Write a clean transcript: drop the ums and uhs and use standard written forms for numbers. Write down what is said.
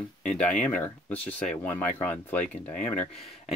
in diameter, let's just say a 1 micron flake in diameter, and